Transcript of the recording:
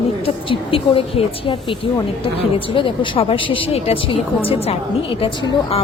অনেকটা তৃপ্তি করে খেয়েছি আর পেটেও অনেকটা খিদে ছিল। দেখো সবার শেষে এটা ছিল হচ্ছে চাটনি, এটা ছিল।